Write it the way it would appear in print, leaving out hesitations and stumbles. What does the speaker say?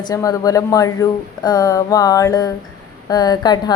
അതുപോലെ മഴു, വാള്, കട.